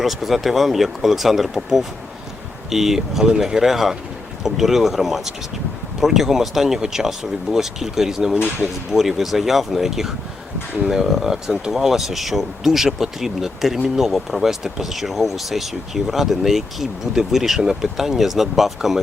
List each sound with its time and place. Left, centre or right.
0.0 s speech: centre